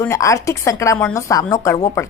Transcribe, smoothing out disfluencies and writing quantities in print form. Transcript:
આર્થિક સંકળામણનો સામનો કરવો પડતો.